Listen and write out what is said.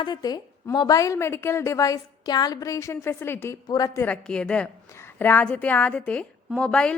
ആദ്യത്തെ mobile medical device calibration facility പുറത്തിറക്കിയത്? രാജ്യത്തെ ആദ്യത്തെ മൊബൈൽ